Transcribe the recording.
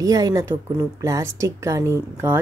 అయిన తొక్కును ప్లాస్టిక్ కానీ.